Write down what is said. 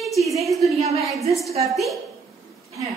चीजें इस दुनिया में एग्जिस्ट करती हैं।